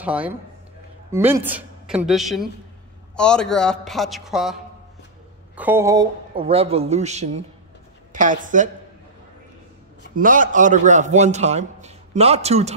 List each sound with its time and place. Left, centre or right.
0.0 s a man's voice: centre
5.6 s a man's voice: centre; by 8.6 s right
10.1 s a man's voice: right